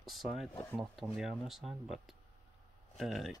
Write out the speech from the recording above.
side, but not on the other side, but